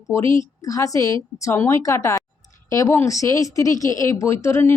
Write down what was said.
পরিহাসে সময় কাটায় এবং সেই স্ত্রীকে এই বৈতরণী।